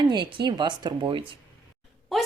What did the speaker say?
Які вас турбують. Ось.